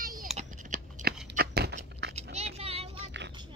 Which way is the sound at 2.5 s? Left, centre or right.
Right.